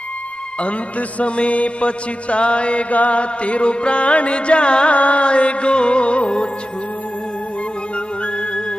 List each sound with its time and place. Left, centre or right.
0.6 s music: left